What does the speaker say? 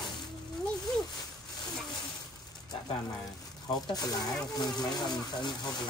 នេះវិញ ដាក់តាមមកហូបទៅបន្លែក្មេងៗគាត់មិនសូវអ្នកហូប។